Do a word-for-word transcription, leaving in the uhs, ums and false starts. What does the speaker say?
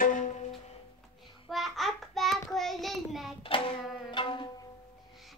وأكبر كل المكان.